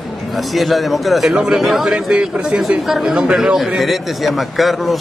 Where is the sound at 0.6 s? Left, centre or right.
Centre.